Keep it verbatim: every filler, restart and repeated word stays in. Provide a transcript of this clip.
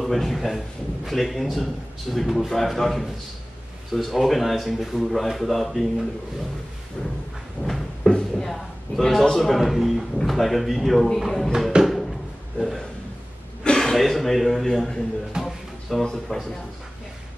Which you can click into to the Google Drive documents. So it's organizing the Google Drive without being in the Google Drive. Yeah. So it's also going to be like a video, Video. Like uh, uh, Therese made earlier in the some of the processes. Yeah.